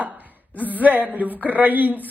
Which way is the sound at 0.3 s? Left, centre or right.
Right.